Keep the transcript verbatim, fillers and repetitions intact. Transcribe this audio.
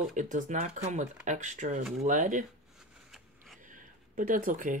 It does not come with extra lead, but that's okay.